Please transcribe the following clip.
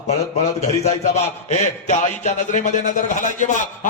पळत पळत घरी जायचा बाग. ए, त्या आईच्या नजरेमध्ये नजर घालायची बाग.